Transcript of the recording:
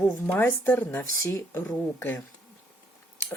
Був майстер на всі руки.